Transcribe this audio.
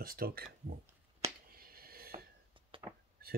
Stock. Bon. C'est